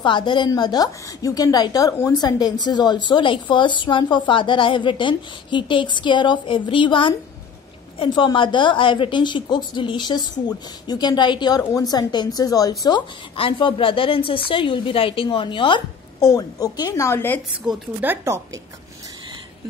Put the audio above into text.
Father and mother, you can write your own sentences also. Like first one for father, I have written he takes care of everyone. And for mother, I have written she cooks delicious food. You can write your own sentences also. And for brother and sister, you will be writing on your own. Okay, now let's go through the topic.